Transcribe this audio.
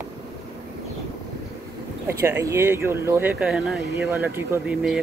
अच्छा, ये जो लोहे का है ना, ये वाला टीको भी मैं।